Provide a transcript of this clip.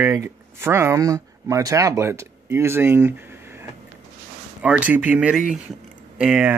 From my tablet using RTP MIDI and